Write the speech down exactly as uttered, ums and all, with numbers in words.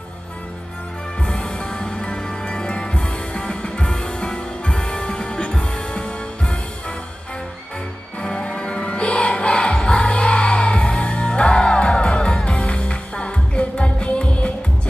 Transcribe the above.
ฝากคืนวันนี้